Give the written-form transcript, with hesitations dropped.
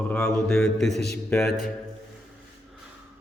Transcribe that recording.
Уралу 9005.